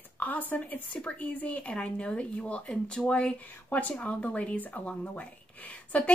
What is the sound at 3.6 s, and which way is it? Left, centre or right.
A woman's voice, left.